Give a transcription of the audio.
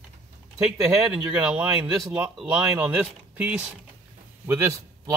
Take the head and you're going to line this line on this piece with this